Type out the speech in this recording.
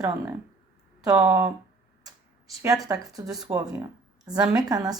Strony to świat, tak w cudzysłowie, zamyka nas.